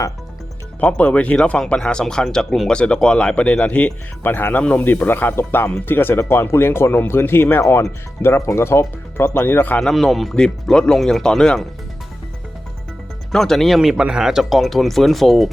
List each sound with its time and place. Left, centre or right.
0.8 s speech: centre
9.8 s speech: centre
13.3 s speech: centre